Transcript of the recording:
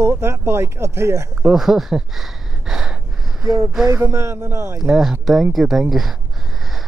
Bought that bike up here. Oh. You're a braver man than I. Yeah, thank you, thank you.